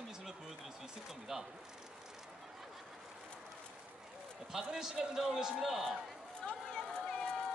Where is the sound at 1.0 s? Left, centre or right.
Centre.